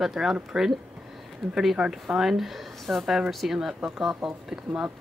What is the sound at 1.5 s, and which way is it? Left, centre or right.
Speech, centre.